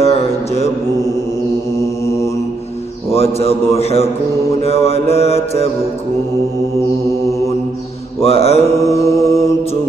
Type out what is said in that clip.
تعجبون وتضحكون ولا تبكون وأنتم.